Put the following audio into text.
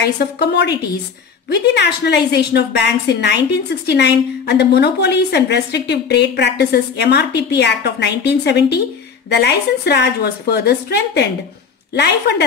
Price of commodities. With the nationalization of banks in 1969 and the Monopolies and Restrictive Trade Practices MRTP Act of 1970, the license Raj was further strengthened. Life under